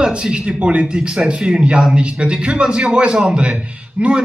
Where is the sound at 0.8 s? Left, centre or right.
Centre.